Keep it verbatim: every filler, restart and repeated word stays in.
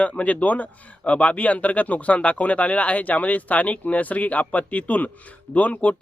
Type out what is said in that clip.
म्हणजे दोन बाबी अंतर्गत नुकसान दाखवण्यात आलेलं आहे, ज्यामध्ये स्थानिक नैसर्गिक आपत्तीतून दोन कोटी.